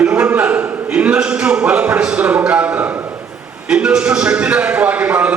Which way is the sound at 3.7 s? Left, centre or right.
Centre.